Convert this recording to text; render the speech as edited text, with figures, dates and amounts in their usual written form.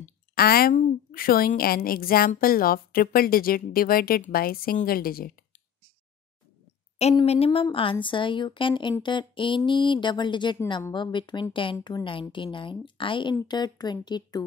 I am showing an example of triple digit divided by single digit. In minimum answer, you can enter any double digit number between 10 to 99. I entered 22.